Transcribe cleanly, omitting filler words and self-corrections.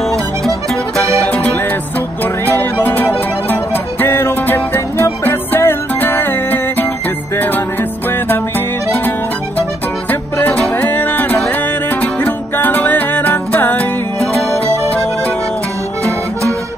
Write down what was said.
Cantándole su corrido. Quiero que tengan presente que Esteban es buen amigo. Siempre lo verán alegre y nunca lo verán caído.